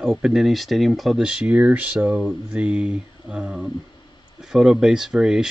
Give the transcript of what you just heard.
Opened any Stadium Club this year, so the Photobase variation